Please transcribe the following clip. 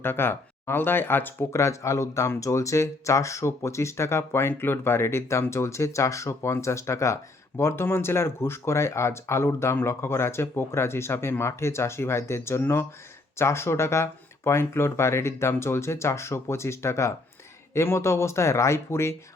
টাকা। মালদায় আজ পোখরাজ আলুর দাম চলছে 425 টাকা, পয়েন্ট লোড বা রেডির দাম চলছে 450 টাকা। বর্ধমান জেলার গুসকরায় আজ আলুর দাম লক্ষ্য করা আছে পোখরাজ হিসাবে মাঠে চাষি ভাইদের জন্য 400 টাকা, পয়েন্ট লোড বা রেডির দাম চলছে 425 টাকা। এমতো অবস্থায় রায়পুরে।